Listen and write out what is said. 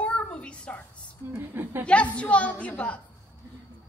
Horror movie stars. Yes to all of the above.